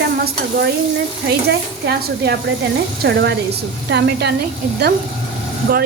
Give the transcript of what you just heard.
મસ્ત ગળીને થઈ જાય ત્યાં સુધી આપણે તેને ચડવા દઈશું. ટામેટાને એકદમ ગળી.